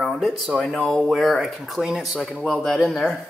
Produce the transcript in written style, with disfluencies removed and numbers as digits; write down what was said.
Around it so I know where I can clean it so I can weld that in there.